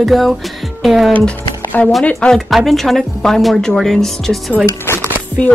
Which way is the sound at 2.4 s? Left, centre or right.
Centre.